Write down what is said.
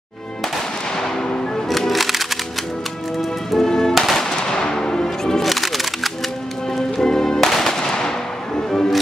Что ж такое?